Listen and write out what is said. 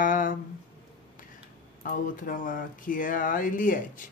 A outra lá, que é a Eliette.